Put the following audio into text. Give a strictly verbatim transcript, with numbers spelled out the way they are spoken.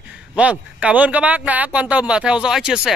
Vâng, cảm ơn các bác đã quan tâm và theo dõi, chia sẻ.